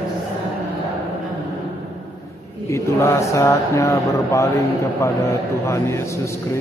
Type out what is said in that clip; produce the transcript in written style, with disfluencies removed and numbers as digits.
Itulah saatnya berpaling kepada Tuhan Yesus Kristus.